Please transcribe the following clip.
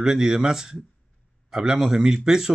Blend y demás, hablamos de 1.000 pesos.